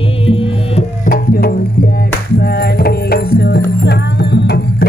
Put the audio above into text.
Duh garbaning sun sang.